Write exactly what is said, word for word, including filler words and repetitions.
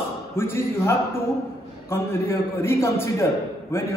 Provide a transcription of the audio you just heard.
Which is you have to reconsider when you.